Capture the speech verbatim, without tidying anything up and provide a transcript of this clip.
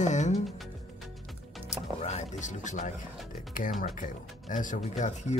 Then, all right, this looks like the camera cable. And so we got here.